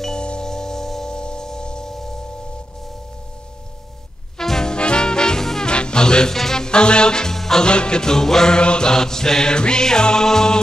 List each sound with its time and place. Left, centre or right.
0.4 s chime: centre
1.1 s music: left
1.9 s singing bowl: centre
4.4 s music: centre
4.7 s music: left
5.4 s music: centre
5.7 s music: left
6.3 s music: centre
6.6 s music: left
7.3 s music: centre
7.6 s music: left
8.5 s music: left